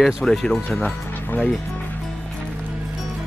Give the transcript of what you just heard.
结束那些农村啊，好安逸。